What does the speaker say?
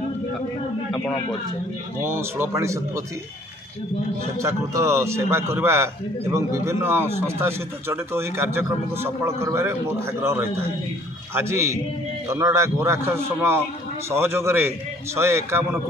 ଆପଣଙ୍କ ପରିଚୟ? ମୁଁ ଶୂଳପାଣି ଶତପଥୀ। ସ୍ୱେଚ୍ଛାକୃତ ସେବା କରିବା ଏବଂ ବିଭିନ୍ନ ସଂସ୍ଥା ସହିତ ଜଡ଼ିତ ହୋଇ କାର୍ଯ୍ୟକ୍ରମକୁ ସଫଳ କରିବାରେ ମୋର ଆଗ୍ରହ ରହିଥାଏ। ଆଜି ତନଡ଼ା ଗୋରକ୍ଷାଶ୍ରମ ସହଯୋଗରେ 151।